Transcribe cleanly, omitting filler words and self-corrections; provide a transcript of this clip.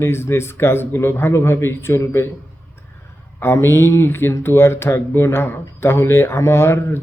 নিজ নিজ কাজগুলো ভালোভাবেই চলবে। আমি কিন্তু আর থাকবো না। তাহলে আমার।